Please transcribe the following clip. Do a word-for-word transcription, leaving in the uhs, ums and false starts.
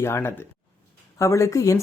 ஆனது. அவளுக்கு என்.